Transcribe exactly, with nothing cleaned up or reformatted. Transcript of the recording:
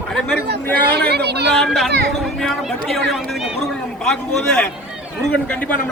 அதே மாதிரி உண்மையான இந்த உள்ளார்ந்த அன்போடு உண்மையான பக்தியோட வந்து இங்க முருகன் நம்ம பார்க்கும்போது முருகன் கண்டிப்பா நம்ம.